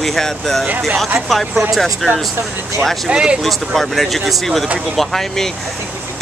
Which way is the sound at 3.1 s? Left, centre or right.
Centre.